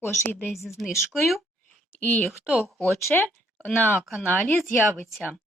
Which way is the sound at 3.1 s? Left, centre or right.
Left.